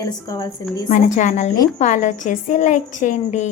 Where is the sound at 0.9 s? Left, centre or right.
Left.